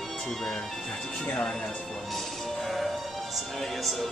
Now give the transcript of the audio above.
Too bad. Dr. Keon has 4 more. So now you guess.